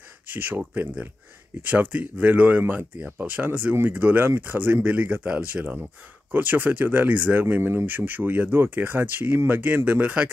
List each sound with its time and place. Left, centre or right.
0.3 s speech: right